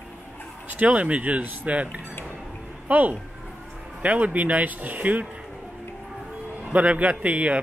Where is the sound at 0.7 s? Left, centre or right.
Right.